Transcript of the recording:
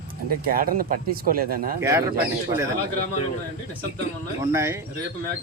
అంటే క్యాడర్ని పట్టించుకోలేదనా? కేడర్ పట్టించుకోలేదు. చాలా గ్రామాలు ఉన్నాయండి, నిశ్శబ్దంగా ఉన్నాయి. ఉన్నాయి. రేపు.